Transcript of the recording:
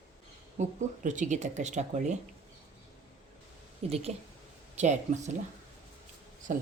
ಉಪ್ಪು ರುಚಿಗೆ ತಕ್ಕಷ್ಟು ಹಾಕ್ಕೊಳ್ಳಿ. ಇದಕ್ಕೆ ಚಾಟ್ ಮಸಾಲ ಸ್ವಲ್ಪ.